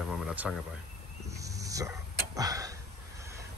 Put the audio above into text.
Mal mit der Zange bei. So.